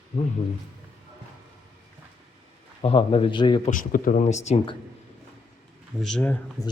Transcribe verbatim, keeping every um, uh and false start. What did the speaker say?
Угу. Ага, навіть вже є поштукатурена стінка. Вже,